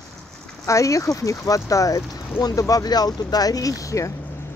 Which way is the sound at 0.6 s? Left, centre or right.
Left.